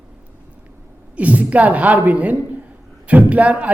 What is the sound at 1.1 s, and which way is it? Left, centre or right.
A man's voice, right.